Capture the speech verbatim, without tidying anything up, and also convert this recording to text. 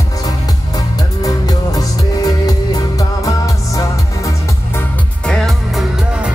And you're staying by my side, and the love.